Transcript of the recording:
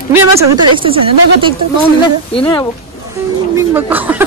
मेरोमा छ कि तर यस्तो छैन। नगद। हिँड अब। मिङमा।